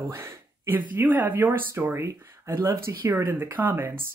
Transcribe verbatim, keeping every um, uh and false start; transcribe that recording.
If you have your story, I'd love to hear it in the comments.